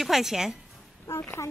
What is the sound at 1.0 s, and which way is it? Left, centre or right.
Speech, left.